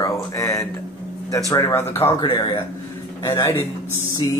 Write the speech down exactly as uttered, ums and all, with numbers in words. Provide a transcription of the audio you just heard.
And that's right around the Concord area. And I didn't see.